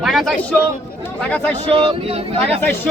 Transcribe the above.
টাকা 400, টাকা 400, টাকা 400।